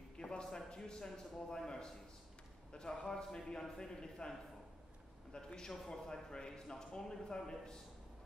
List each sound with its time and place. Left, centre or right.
0.2 s a man's voice: centre
2.7 s a man's voice: centre
5.3 s speech: centre